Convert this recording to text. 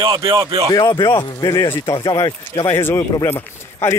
B.O., B.O., B.O. B.O., B.O. Beleza, então, já vai resolver o problema. Ali.